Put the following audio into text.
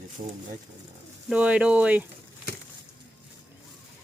ซูมได้ชวน โดย